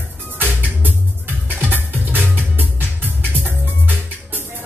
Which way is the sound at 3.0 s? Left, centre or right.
Right.